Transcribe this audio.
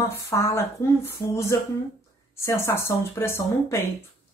Uma fala confusa com sensação de pressão no peito.